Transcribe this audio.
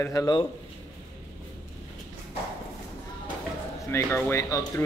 Hello. Let's make our way up through.